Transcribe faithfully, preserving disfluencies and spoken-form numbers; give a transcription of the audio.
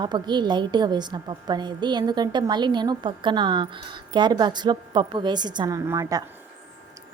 పాపకి లైట్గా వేసిన పప్పు అనేది, ఎందుకంటే మళ్ళీ నేను పక్కన క్యారీ బాక్స్లో పప్పు వేసి ఇచ్చాను అనమాట.